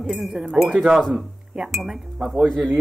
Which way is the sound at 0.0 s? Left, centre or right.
Centre.